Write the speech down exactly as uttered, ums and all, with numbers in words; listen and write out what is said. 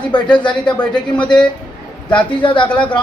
जी बैठक झाली, त्या बैठकीमध्ये जातीचा दाखला ग्राम.